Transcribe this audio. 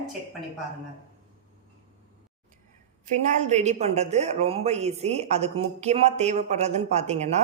Check பண்ணி பாருங்கள். Phenyl ready பண்ணுறது ரொம்ப ஈஸி. அதுக்கு முக்கியமாக தேவைப்படுறதுன்னு பார்த்தீங்கன்னா